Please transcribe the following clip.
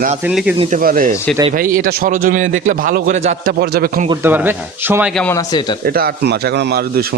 না চিনলে কি নিতে পারে? সেটাই ভাই, এটা সরজমিনে দেখলে ভালো করে যাত্রা পর্যবেক্ষণ করতে পারবে। সময় কেমন আছে এটা? এটা 8 মাস, এখনো মাস 2।